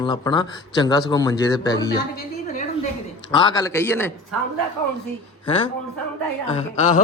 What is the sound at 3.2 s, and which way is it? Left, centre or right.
Speech, centre.